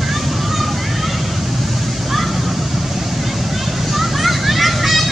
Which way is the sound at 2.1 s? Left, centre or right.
Centre.